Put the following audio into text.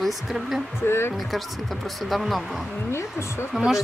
Выскребли. Так. Мне кажется, это просто давно было. Нет, еще. Ну, может,